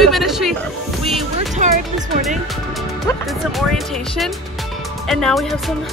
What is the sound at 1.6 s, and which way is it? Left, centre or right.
Music, right.